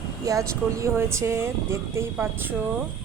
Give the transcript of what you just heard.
পেঁয়াজ কলি হয়েছে, দেখতেই পাচ্ছ।